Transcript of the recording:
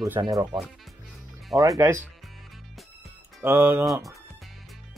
Tulisannya Rock On. Alright guys.